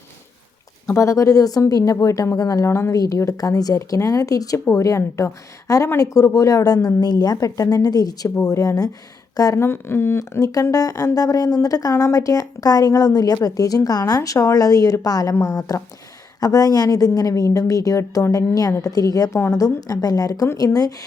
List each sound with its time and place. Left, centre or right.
0.9 s speech: left
2.6 s speech: left
6.8 s speech: left
9.6 s speech: left
10.4 s speech: left
14.2 s speech: left